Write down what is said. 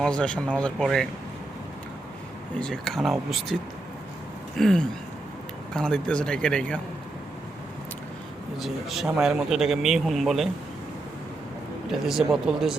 নামাজের পরে এই যে খানা উপস্থিত, খানা দিতেছে রেখে রেখে। এই যে শ্যামাইয়ের মতো, এটাকে মিহুন বলে, এটা দিয়েছে, বোতল দিয়েছে।